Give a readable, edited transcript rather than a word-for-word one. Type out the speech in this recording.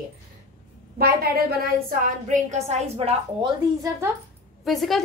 Bipedal बना इंसान, brain का साइज बढ़ा, all these are the physical.